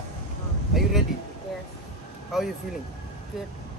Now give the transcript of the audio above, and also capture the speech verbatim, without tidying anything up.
Are you ready? Yes. How are you feeling? Good.